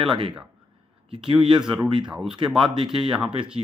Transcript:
लगेगा कि क्यों ये ज़रूरी था। उसके बाद देखिए यहाँ पे।